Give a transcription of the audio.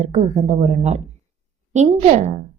உகந்த ஒரு நாள். இந்த